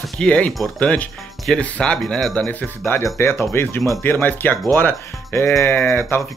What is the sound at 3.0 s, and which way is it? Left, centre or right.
Speech, left.